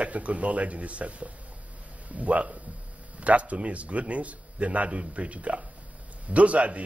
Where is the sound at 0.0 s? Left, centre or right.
Right.